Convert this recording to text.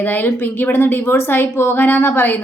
ഏതായാലും പിങ്കി ഇവിടുന്ന് ഡിവോഴ്സ് ആയി പോകാനാന്നാ പറയുന്നത്.